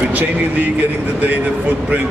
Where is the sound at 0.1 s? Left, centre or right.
Right.